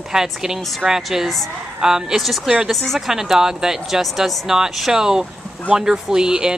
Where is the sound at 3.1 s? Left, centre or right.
Centre.